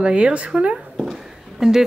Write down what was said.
Herenschoenen. En dit